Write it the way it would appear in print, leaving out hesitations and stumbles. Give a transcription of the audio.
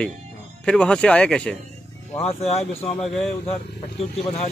फिर वहाँ से आए कैसे? वहाँ से आए, बिस्वा में गए, उधर पट्टी उट्टी बंधा।